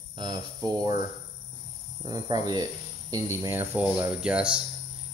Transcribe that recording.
For probably an Indy manifold, I would guess.